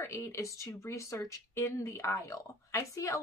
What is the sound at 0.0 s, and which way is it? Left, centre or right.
A woman's voice, left.